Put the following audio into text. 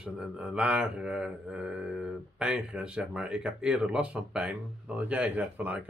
Een lagere pijngrens, zeg maar. Ik heb eerder last van pijn dan dat jij zegt van nou, ik